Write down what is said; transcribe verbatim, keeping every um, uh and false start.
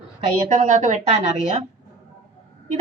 കൈയൊക്കെ നിങ്ങൾക്ക് വെട്ടാനറിയാം.